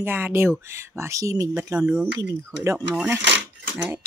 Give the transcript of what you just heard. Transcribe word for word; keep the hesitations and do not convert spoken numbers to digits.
Ga đều và khi mình bật lò nướng thì mình khởi động nó này. Đấy.